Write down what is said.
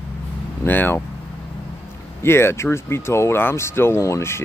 Now, yeah, truth be told, I'm still on the shit.